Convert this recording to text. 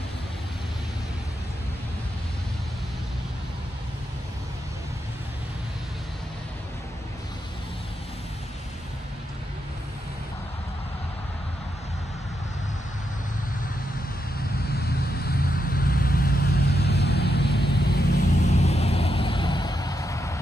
(no speech)